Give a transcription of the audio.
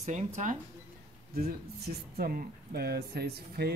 Same time, the system says fail.